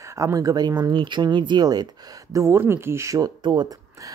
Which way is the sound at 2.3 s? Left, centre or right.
Right.